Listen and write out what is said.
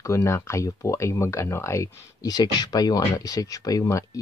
Ko na kayo po ay mag ano ay i-search pa yung mga.